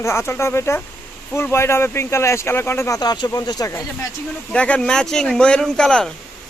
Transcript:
আঁচলটা হবে এটা, ফুল বডিটা হবে pink colour, ash colour contrast, মাত্র 850 টাকা। এই যে ম্যাচিং হলো। দেখেন, matching maroon colour.